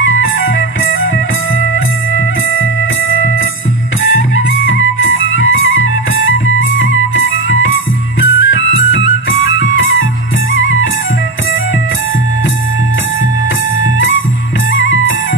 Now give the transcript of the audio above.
(no speech)